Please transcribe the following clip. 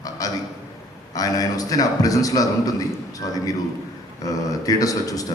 అది ఆయన వస్తే నా ప్రెజెన్స్లో అది ఉంటుంది. సో అది మీరు థియేటర్స్లో చూస్తారు.